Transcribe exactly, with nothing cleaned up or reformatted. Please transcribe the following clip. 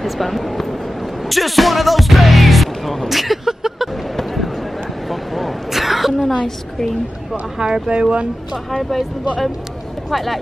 His bum. Just one of those days. And an ice cream. Got a Haribo one. Got Haribo's in the bottom. I quite like.